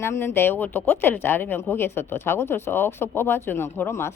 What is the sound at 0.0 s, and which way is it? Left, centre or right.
Speech, centre.